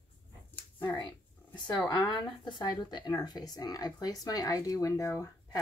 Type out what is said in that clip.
All right, so on the side with the interfacing, I place my iDo window